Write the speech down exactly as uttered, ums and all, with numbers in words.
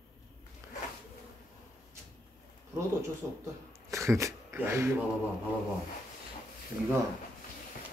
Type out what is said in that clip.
불어도 어쩔 수 없다. 야, 이거 봐봐봐, 봐봐봐. 여기가.